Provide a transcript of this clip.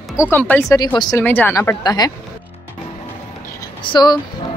को compulsory hostel में जाना पड़ता है। सो।